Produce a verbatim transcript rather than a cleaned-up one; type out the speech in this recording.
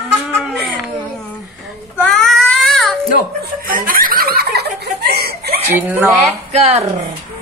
No. Cina. Leker.